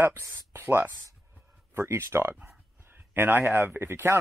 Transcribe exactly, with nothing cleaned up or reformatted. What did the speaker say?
Plus for each dog. And I have, if you count